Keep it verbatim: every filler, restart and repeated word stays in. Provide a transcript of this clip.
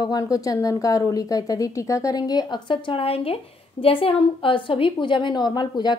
भगवान को चंदन का, रोली का इत्यादि टीका करेंगे, अक्षत चढ़ाएंगे, जैसे हम सभी पूजा में नॉर्मल पूजा।